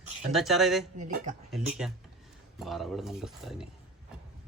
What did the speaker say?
എന്താ അച്ചാറാ ഇത്? നെല്ലിക്ക. നെല്ലിക്ക വറവിടുന്നുണ്ട് ഉസ്താദിന്.